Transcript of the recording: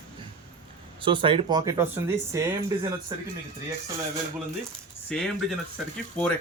So side pocket వస్తుంది. Same design వచ్చేసరికి మీకు 3XL available ఉంది. సేమ్ డిజైన్ వచ్చేసరికి 4.